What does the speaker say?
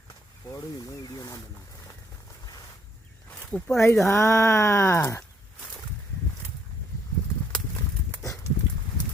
ઉપર આવી. હા.